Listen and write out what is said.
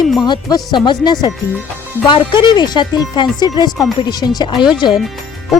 महत्त्व समजण्यासाठी वारकरी वेशातील fancy dress कॉम्पिटिशनचे आयोजन.